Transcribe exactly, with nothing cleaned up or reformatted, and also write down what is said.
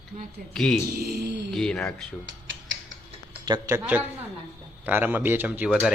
ઘી ઘી નાખશું. ચક ચક ચક. તારામાં બે ચમચી વધારે.